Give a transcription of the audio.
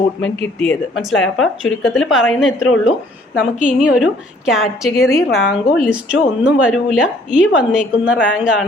Allotment കിട്ടിയത്. മനസ്സിലായോ? അപ്പോൾ ചുരുക്കത്തിൽ പറയുന്ന ഇത്രേ ഉള്ളൂ. നമുക്ക് ഇനി ഒരു കാറ്റഗറി റാങ്കോ ലിസ്റ്റോ ഒന്നും വരൂല. ഈ വന്നേക്കുന്ന റാങ്കാണ്.